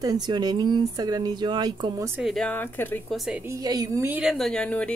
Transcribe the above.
Atención en Instagram y yo, ay, ¿cómo será? Qué rico sería. Y miren, doña Nuri.